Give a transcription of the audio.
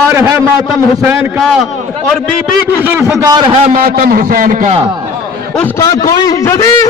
है मातम हुसैन का, और बीबी की जुल्फकार है मातम हुसैन का। उसका कोई जदीद।